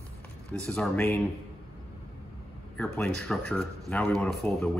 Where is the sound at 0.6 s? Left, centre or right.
Centre.